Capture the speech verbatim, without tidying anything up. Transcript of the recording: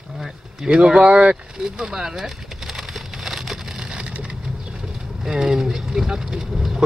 All right. Eid Mubarak. Eid Mubarak. And